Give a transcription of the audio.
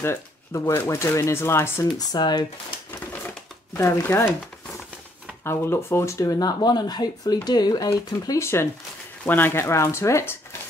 That the work we're doing is licensed, so there we go. I will look forward to doing that one and hopefully do a completion when I get round to it.